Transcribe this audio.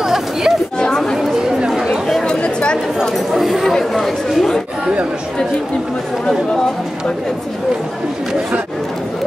Steht hinten Informationen drauf.